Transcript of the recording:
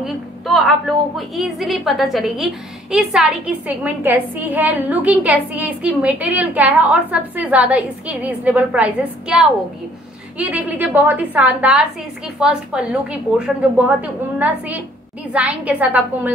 तो आप लोगों को इजीली पता चलेगी इस साड़ी की सेगमेंट कैसी है, लुकिंग कैसी है, इसकी मटेरियल क्या है और सबसे ज्यादा इसकी रीजनेबल प्राइसेस क्या होगी। ये देख लीजिए, बहुत ही शानदार सी इसकी फर्स्ट पल्लू की पोर्शन जो बहुत ही उम्दा सी डिजाइन के साथ आपको मिल।